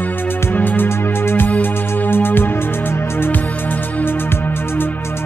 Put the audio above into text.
(no speech)